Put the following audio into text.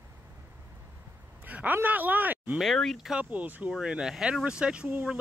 I'm not lying. Married couples who are in a heterosexual